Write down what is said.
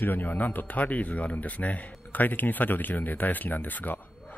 後ろにはなんとタリーズがあるんですね。快適に作業できるんで大好きなんですが。